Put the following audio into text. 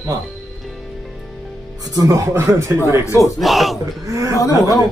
まあ普通のデイブレイクです。そうですね。まあでも